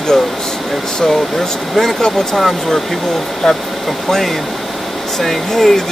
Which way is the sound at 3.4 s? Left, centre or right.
Centre.